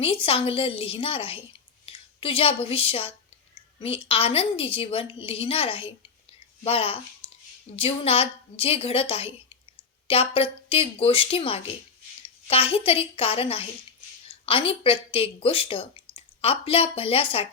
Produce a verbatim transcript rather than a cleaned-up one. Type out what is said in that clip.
मी चांगलं लिहिणार आहे. तुझ्या भविष्यात मी आनंदी जीवन लिहिणार आहे. बाळा, जीवनात जे घडत आहे त्या प्रत्येक गोष्टीमागे काहीतरी कारण आहे आणि प्रत्येक गोष्ट आपल्या भल्यासाठी.